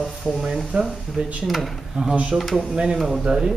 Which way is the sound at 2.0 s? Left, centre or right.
Right.